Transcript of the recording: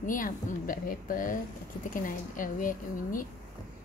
Ni black pepper. Kita kena we need.